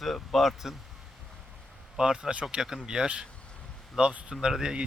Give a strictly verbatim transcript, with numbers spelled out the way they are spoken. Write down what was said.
Bartın. Bartın'a çok yakın bir yer. Lav sütunları diye.